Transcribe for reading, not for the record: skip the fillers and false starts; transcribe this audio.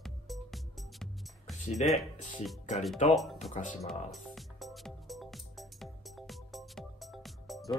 櫛でしっかりと溶かします。ド